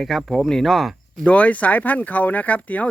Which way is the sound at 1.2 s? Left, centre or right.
Centre.